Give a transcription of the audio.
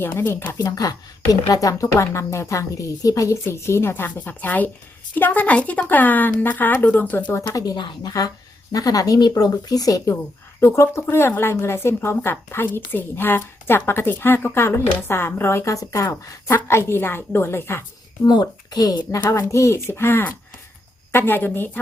ยวนั่นเองค่ะพี่น้องค่ะ เป็นประจำทุกวันนำแนวทางดีๆ ที่ไพ่ยิปซีชี้แนวทางไปปรับใช้ พี่น้องท่านไหนที่ต้องการนะคะ ดูดวงส่วนตัวทัก ID ไลน์นะคะณขณะนี้มีโปรพิเศษอยู่ ดูครบทุกเรื่องลายมือลายเส้นพร้อมกับไพ่ยิปซีนะคะจากปกติ 599 ลดเหลือ 399 ทัก ID ไลน์ด่วนเลยค่ะ หมดเขตนะคะวันที่ 15 กันยายนนี้